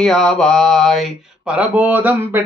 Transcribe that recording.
ஆவாய் பரபோதம்.